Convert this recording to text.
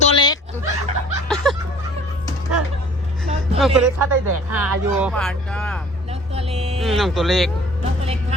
ตัวเล็ก น้องตัวเล็กข้าได้แดกหาอยู่ หวานจ้า น้องตัวเล็ก น้องตัวเล็ก น้องตัวเล็ก